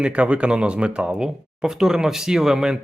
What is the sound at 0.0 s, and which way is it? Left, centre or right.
Speech, right.